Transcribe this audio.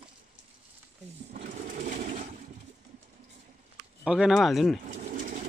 Okay, नभए हालिदिनु नि।